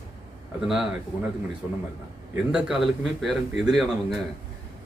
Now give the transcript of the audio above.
அது நான் இப்போ கொஞ்ச நேரத்துக்கு முன்னாடி சொன்ன மாதிரி தான், எந்த காதலுக்குமே பேரண்ட் எதிரியானவங்க.